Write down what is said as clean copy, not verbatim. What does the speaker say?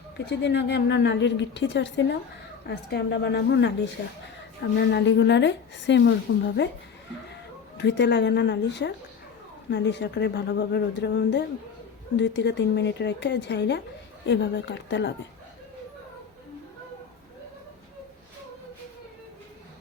কিছুদিন আগে আমরা নালির গিট্টি ছাড়ছিলাম, আজকে আমরা বানাবো নালি শাক। আমরা নালিগুলারে সেম ওরকমভাবে ধুইতে লাগে না নালি শাক। নালি শাকরে ভালোভাবে রোদ্রের মধ্যে 2 থেকে 3 মিনিট রেখে ঝাইরা এভাবে কাটতে লাগে।